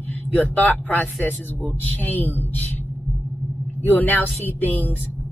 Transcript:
Your thought processes will change. You'll now see things